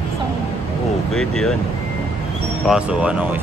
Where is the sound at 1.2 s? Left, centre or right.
Centre.